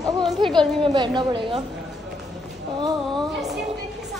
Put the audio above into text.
अब हमें फिर गर्मी में बैठना पड़ेगा। हाँ।